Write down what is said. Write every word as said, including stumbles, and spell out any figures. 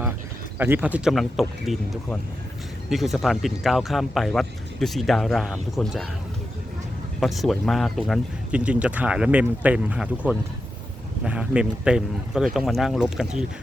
อันนี้พระอาทิตย์กำลังตกดินทุกคน นี่คือสะพานปิ่นเกล้าข้ามไปวัดดุสิดารามทุกคนจ้ะ วัดสวยมากตรงนั้นจริง ๆ จะถ่ายแล้วเมมเต็มค่ะทุกคน นะฮะเมมเต็มก็เลยต้องมานั่งลบกันที่